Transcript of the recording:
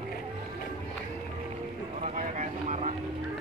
Orang kaya kayak Semarang.